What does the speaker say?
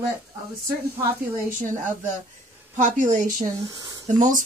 Let a certain population of the population, the most